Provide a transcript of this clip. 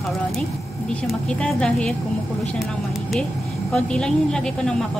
Macaroni. Hindi siya makita dahil kumukulo siya ng maigi. Konti lang yung nilagay ko ng macaroni.